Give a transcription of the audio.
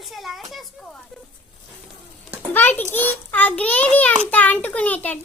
కలిసేలాగా చేసుకోవాలి. వాటికి ఆ గ్రేవీ అంతా అంటుకునేటట్టు.